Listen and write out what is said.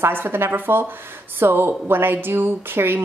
Size for the Neverfull. So when I do carry